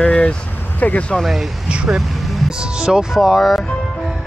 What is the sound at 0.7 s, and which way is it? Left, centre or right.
Speech, left.